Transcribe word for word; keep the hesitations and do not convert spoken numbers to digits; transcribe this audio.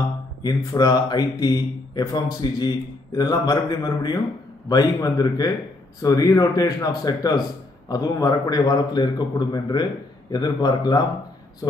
Infra, ID, FMCG இதெல்லாம் மறுபடியும் மறுபடியும் பையிங் வந்திருக்கு. ஸோ ரீரோட்டேஷன் ஆஃப் செக்டர்ஸ் அதுவும் வரக்கூடிய வாரத்தில் இருக்கக்கூடும் என்று எதிர்பார்க்கலாம். ஸோ.